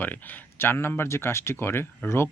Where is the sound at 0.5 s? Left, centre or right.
Left.